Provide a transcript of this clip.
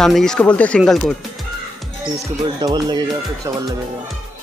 सामने इसको बोलते हैं सिंगल कोट, फिर इसके बाद डबल लगेगा, फिर चवल लगेगा।